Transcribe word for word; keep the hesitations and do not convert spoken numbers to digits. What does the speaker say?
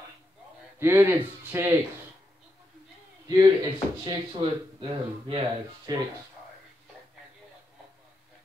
Dude, it's chicks. Dude, it's chicks with them. Yeah, it's chicks.